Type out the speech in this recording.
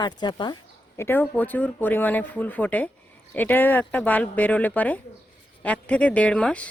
কাঠচাপা, এটাও প্রচুর পরিমাণে ফুল ফোটে। এটাও একটা বাল্ব বেরোলে পারে 1 থেকে 1.5 মাস।